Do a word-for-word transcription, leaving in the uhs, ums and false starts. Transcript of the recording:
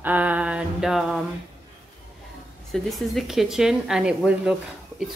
And um, so this is the kitchen, and it will look, it's